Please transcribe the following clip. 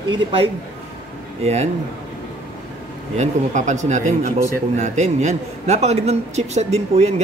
85. Ayan. Ayan, kung mapapansin natin, about phone natin. Yan. Napakagandang chipset din po yan.